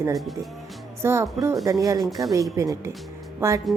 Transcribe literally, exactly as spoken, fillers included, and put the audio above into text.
నలిపితే. So అప్పుడు ధనియాలు ఇంకా వేగిపోయినట్టే. వాటిని.